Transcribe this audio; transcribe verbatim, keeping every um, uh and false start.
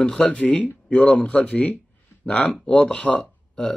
من خلفه، يرى من خلفه، نعم، واضح.